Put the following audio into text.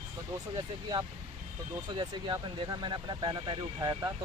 तो दोस्तों जैसे कि आपने देखा, मैंने अपना पहला पैर उठाया था। तो।